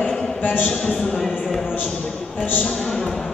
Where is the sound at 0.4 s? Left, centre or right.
Left.